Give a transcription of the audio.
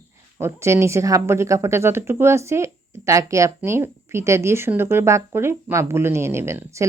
হচ্ছে নিচের half body কাপড়টা যতটুকু আছে তাকে আপনি ফিতা দিয়ে সুন্দর করে ভাগ করে মাপগুলো নিয়ে নেবেন।